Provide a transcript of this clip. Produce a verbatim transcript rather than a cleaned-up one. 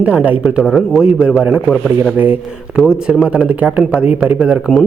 இந்த ஆண்டு ஐபிஎல் தொடருடன் ஓய்வு பெறுவார் என கூறப்படுகிறது. ரோஹித் சர்மா தனது கேப்டன் பதவியை பறிப்பதற்கு முன்.